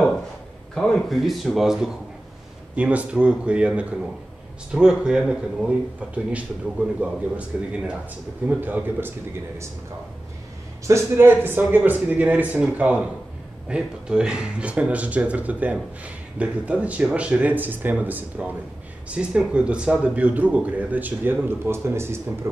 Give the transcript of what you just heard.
Kalem koji visi u vazduhu ima struju koja je jednaka nuli. Struja koja je jednaka nuli, pa to je ništa drugo nego algebarska degeneracija. Dakle, imate algebarski degenerisan kalem. Šta ćete raditi sa algebarski degenerisanim kalemom? E, pa to je naša četvrta tema. Dakle, tada će vaš red sistema da se promeni. Sistem koji je do sada bio drugog reda će odjednom da postane sistem prvog.